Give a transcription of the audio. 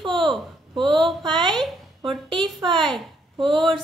4, 4 5 45, 4.